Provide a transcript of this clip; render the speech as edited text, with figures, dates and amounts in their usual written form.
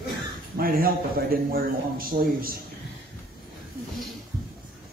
Might help if I didn't wear long sleeves.